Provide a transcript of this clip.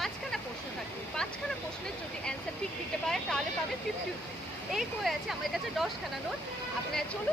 পাঁচখানা প্রশ্ন থাকবে, পাঁচখানা প্রশ্নের যদি অ্যান্সার ঠিক দিতে পারে তাহলে পাবে 50 রুপিস। এই করে আছে আমার কাছে 10খানা নোট। আপনারা চলুন।